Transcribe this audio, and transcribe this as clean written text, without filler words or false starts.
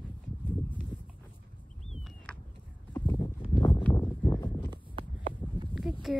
Good girl.